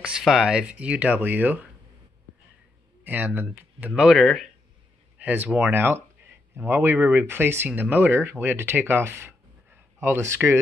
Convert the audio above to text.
X5UW, and the motor has worn out. And while we were replacing the motor, we had to take off all the screws.